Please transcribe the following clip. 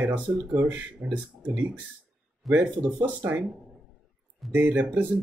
Russell Kirsch and his colleagues, where for the first time they represented